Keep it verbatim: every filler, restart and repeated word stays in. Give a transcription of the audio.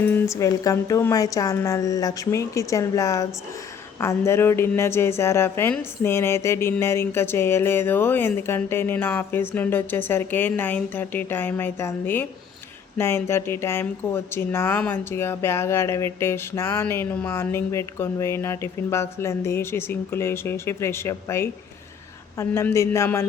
Friends, welcome to my channel Lakshmi Kitchen Blogs. అందరూ dinner చేశారా friends? నేనైతే dinner ఇంకా చేయలేదు, ఎందుకంటే నేను ఆఫీస్ నుండి వచ్చేసరికి nine thirty time అవుతుంది. నైన్ థర్టీ టైంకు వచ్చిన, మంచిగా బ్యాగ్ ఆడబెట్టేసిన. నేను మార్నింగ్ పెట్టుకొని పోయిన టిఫిన్ బాక్స్లను తీసి సింకులు వేసేసి ఫ్రెష్ అప్ అయ్యి అన్నం తిందామని.